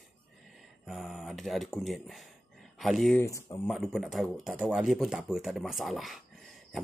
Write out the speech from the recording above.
Ada kunyit. Halia mak lupa nak taruh. Tak tahu halia pun tak apa, tak ada masalah. Yang